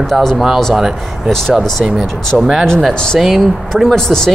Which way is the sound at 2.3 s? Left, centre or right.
Centre.